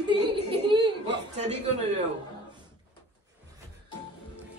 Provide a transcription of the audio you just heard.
What's Teddy gonna do?